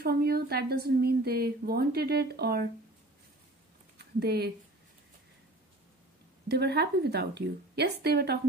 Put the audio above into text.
From you, that doesn't mean they wanted it or they were happy without you. Yes, they were talking.